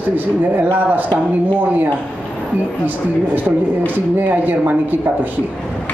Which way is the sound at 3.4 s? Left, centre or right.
Right.